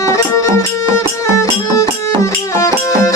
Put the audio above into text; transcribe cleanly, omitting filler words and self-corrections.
(no speech)